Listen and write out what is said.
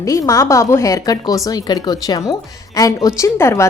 మా బాబు hair cut కోసం ఇక్కడికి వచ్చాము. అండ్ వచ్చిన తర్వాత.